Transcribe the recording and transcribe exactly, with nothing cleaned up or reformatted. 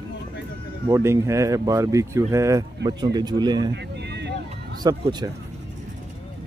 Boating है, barbecue है, बच्चों के झूले हैं, सब कुछ है।